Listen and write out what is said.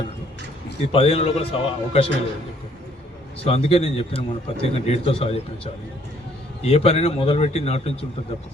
ఇది 10 ఏళ్ళ లోపల అవకాశమే లేదని చెప్పారు. సో అందుకే నేను చెప్పిన మన ప్రత్యేకంగా డేట్తో సహా చెప్పిన చాలు. ఏ పనైనా మొదలుపెట్టి నాటి నుంచి ఉంటుంది తప్ప.